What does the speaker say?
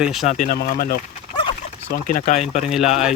Range natin ng mga manok. So ang kinakain pa rin nila ay